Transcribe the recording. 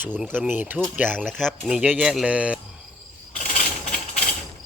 ศูนย์ก็มีทุกอย่างนะครับ มีเยอะแยะเลย